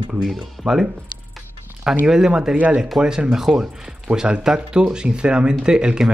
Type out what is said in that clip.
Incluido, ¿vale? A nivel de materiales, ¿cuál es el mejor? Pues al tacto, sinceramente, el que